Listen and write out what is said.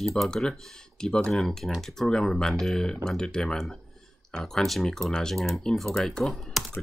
Debug는 그냥 그 프로그램을 만들 때만 관심 있고 나중에는 info가 있고.